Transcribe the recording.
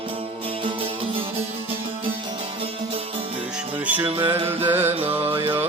Düşmüşüm elden.